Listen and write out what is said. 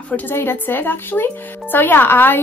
For today, that's it actually. So yeah, I